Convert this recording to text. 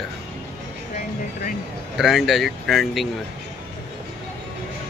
Trend है, trend है जी, trending में।